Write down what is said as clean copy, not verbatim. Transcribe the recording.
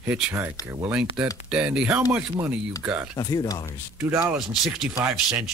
Hitchhiker. Well, ain't that dandy? How much money you got? A few dollars. $2.65,